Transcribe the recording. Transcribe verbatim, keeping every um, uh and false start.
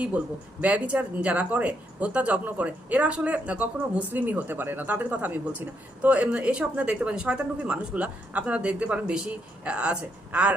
বলবো, ব্যভিচার যারা করে, হত্যা যত্ন করে, এরা আসলে কখনো মুসলিমই হতে পারে না, তাদের কথা আমি বলছি না। তো এসব আপনারা দেখতে পারেন শয়তানরূপী মানুষগুলা আপনারা দেখতে পারেন বেশি আছে। আর।